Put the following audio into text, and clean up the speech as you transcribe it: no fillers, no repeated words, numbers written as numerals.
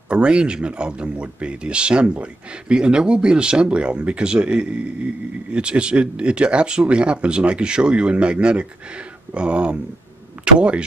arrangement of them would be, the assembly. And there will be an assembly of them, because it absolutely happens, and I can show you in magnetic toys.